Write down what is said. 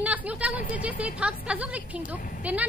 ན་རྙོག་དྲ་གུན་སེལ་ཅེས་སི་ཐབས་ཀ་ཟུག་རིག་ཕིང་འདུག། ཏེ་ན་